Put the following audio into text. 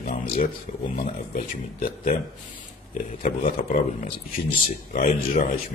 Namizəd ondan əvvəlki müddətdə təbliğat apara bilməz. İkincisi, rayon icra hakimiyyəti.